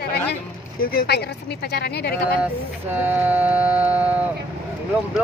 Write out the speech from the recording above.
Resmi pacarannya dari kapan? Belum.